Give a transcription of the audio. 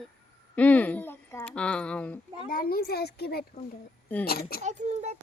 లెక్క. అవును. దాన్ని ఫేస్ కి పెట్టుకుంటారు.